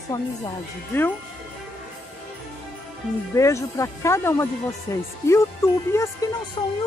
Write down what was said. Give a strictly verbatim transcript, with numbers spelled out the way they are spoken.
Sua amizade, viu? Um beijo para cada uma de vocês. YouTube e as que não são.